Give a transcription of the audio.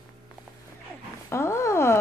Oh.